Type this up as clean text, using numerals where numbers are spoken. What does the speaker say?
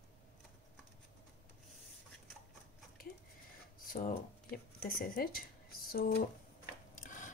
Okay, so yep, this is it. So.